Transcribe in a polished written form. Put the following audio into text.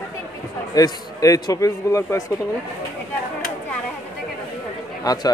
এই শোপিসগুলোর প্রাইস কত করে? আচ্ছা।